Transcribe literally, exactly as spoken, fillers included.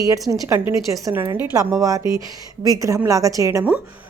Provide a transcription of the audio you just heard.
Years నుంచి continue చేస్తున్నానండి ఇట్లా అమ్మవారి విగ్రహం లాగా చేయడము.